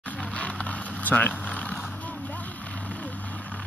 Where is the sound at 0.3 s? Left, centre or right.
Left.